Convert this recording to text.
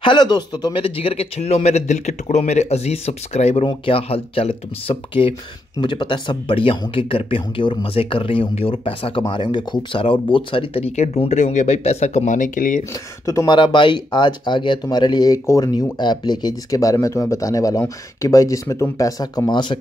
Hello दोस्तों, तो मेरे जिगर के छिल्लों, मेरे दिल के टुकड़ों, मेरे अजीज सब्सक्राइबरों, क्या हाल चाल है तुम सबके। मुझे पता है सब बढ़िया होंगे, घर पे होंगे और मज़े कर रहे होंगे और पैसा कमा रहे होंगे खूब सारा और बहुत सारी तरीके ढूंढ रहे होंगे भाई पैसा कमाने के लिए। तो तुम्हारा भाई आज आ गया तुम्हारे लिए एक और न्यू ऐप लेके, जिसके बारे में तुम्हें बताने वाला हूँ कि भाई जिसमें तुम पैसा कमा सकते।